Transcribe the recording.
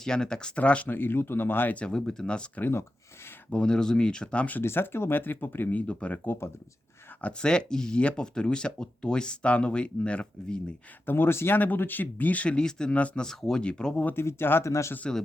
Росіяни так страшно і люто намагаються вибити нас з Кринок, бо вони розуміють, що там 60 кілометрів по прямій до Перекопа, друзі. А це і є, повторюся, от той становий нерв війни. Тому росіяни будуть ще більше лізти на нас на сході, пробувати відтягати наші сили.